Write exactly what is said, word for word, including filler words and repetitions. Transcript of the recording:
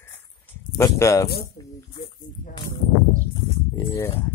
But, uh, yeah.